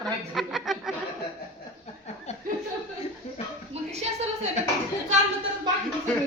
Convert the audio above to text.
मग ते शास्त्रच आहे ना, चाललं तर बाकी.